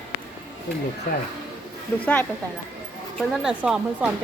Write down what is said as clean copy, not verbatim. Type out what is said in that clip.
ซุ่มลูกไส้ ลูกชายไปใส่ละเพิ่นท่านได้ซ้อมเพิ่นซ้อม